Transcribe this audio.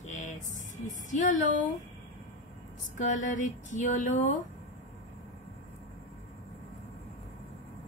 Yes, it's yellow. Let's color it yellow.